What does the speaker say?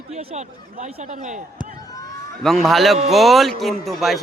এবং ভালো গোল কিন্তু।